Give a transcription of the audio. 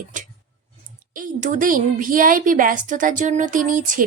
এই দুদিন ভিআইপি ব্যস্ততার জন্য তিনি।